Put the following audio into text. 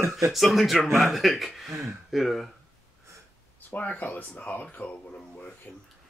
Something dramatic, you know. That's why I can't listen to hardcore when I'm working.